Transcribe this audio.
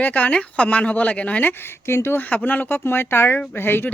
কাৰণে সমান হ'ব লাগে, নহয়নে? কিন্তু আপোনালোকক মই তাৰ হেৰিটো।